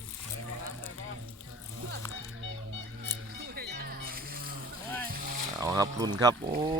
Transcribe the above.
เอาครับ ลุ้นครับ โอ้